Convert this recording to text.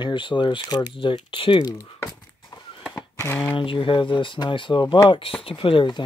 Here's Solaris Cards Deck 2. And you have this nice little box to put everything.